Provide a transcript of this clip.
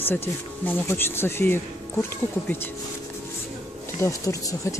Кстати, мама хочет Софии куртку купить туда, в Турцию. Хотя